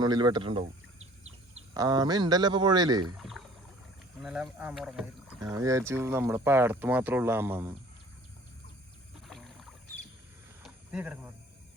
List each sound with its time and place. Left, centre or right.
0.0 s speech: centre
1.7 s speech: centre
3.2 s rowboat: centre
4.2 s speech: centre
9.2 s rowboat: centre
10.6 s a sound: centre